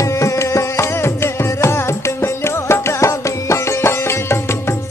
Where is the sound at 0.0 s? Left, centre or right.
Left.